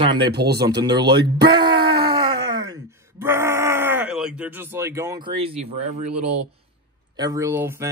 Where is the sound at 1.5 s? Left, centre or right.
Centre.